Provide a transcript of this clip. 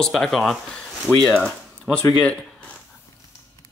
Back on. We once we get